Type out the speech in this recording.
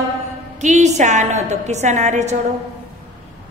કિસાન, તો કિસાન હારે જોડો.